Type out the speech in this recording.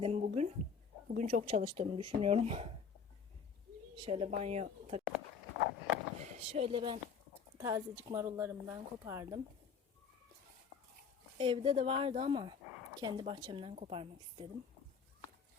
Bugün. Bugün çok çalıştığımı düşünüyorum. Şöyle banyo. Şöyle ben tazecik marullarımdan kopardım. Evde de vardı ama kendi bahçemden koparmak istedim.